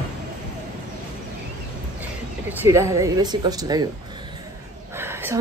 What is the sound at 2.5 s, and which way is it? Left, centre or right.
A woman's voice, centre.